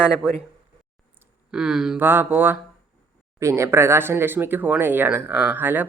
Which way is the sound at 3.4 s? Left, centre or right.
Right.